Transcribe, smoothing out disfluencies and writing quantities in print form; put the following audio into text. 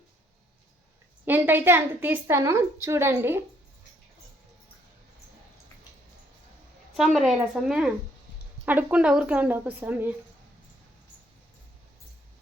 ఎంతైతే అంత తీస్తాను చూడండి. సాంబార్ వేయాలా సమ్మె? అడుక్కుండా ఊరికే ఉండవు స్వామి.